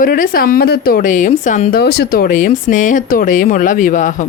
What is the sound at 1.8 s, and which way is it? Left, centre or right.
A woman's voice, left.